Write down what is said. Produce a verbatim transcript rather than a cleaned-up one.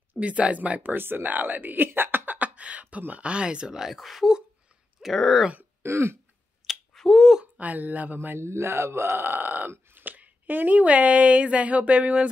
Besides my personality. But my eyes are like, whew, girl. Mm. Whew, I love them. I love them. Anyways, I hope everyone's